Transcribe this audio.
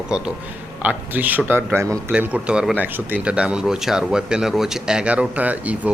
কত 3800টা diamond claim করতে পারবেন, 103টা ডায়মন্ড রয়েছে। আর ওয়েপেনে রয়েছে 11টা ইভো।